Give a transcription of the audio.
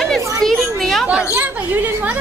Is feeding the other. Well, yeah, but you didn't want